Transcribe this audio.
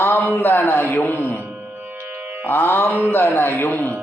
ஆம்தனையும் ஆம்தனையும்.